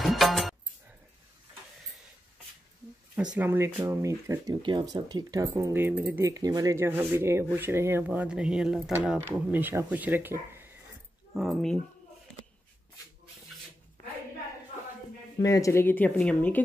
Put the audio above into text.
अस्सलाम वालेकुम, उम्मीद करती हूँ कि आप सब ठीक ठाक होंगे। मेरे देखने वाले जहाँ भी रहे खुश रहें, आबाद रहें। अल्लाह ताला आपको हमेशा खुश रखे, आमीन। मैं चली गई थी अपनी अम्मी के।